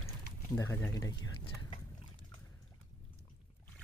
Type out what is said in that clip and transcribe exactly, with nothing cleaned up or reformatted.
দেখা যাক এটা কি হচ্ছে।